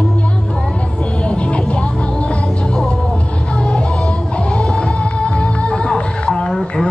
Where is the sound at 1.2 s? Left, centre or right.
Left.